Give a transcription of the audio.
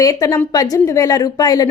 వేతనం 18,000 రూపాయల.